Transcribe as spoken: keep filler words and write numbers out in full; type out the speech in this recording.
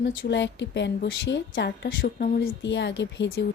চুলায় একটি প্যান বসিয়ে চারটা শুকনো মরিচ দিয়ে আগে ভেজে।